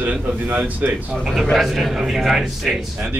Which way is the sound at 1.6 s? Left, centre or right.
Centre.